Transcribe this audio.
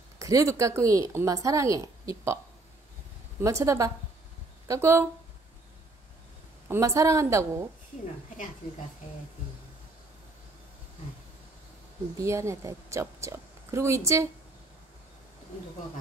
그래도 까꿍이 엄마 사랑해. 이뻐. 엄마 쳐다봐. 까꿍. 엄마 사랑한다고. 쉬는 화장실 가서 해야지. 미안하다. 쩝쩝. 그러고 있지? 누가.